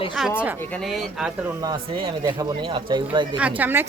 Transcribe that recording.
আচ্ছা। এখানে আরেকটা ওড়না আছে, আমি দেখাবো নি। আচ্ছা, এগুলো দেখে আচ্ছা, আমরা।